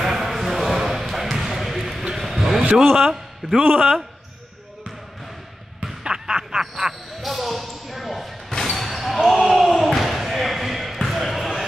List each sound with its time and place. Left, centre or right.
0.0 s a sound: centre
2.7 s a man's voice: centre
3.1 s a man's voice: centre
3.6 s a man's voice: right
6.0 s a sound: centre
6.7 s basketball bounce: centre